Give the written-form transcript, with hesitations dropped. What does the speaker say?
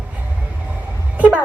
พี่บ่าว